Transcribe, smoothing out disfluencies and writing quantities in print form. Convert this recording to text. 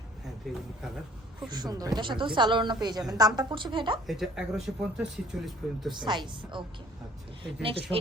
হ্যাঁ, বেগুনি কালার। খুব সুন্দর। এটার সাথেও সালোয়ার পেয়ে যাবেন। দামটা পড়ছে ভাইটা? এটা 1150, 46 পর্যন্ত সাইজ। ওকে। আচ্ছা, এই যে নেক্সট।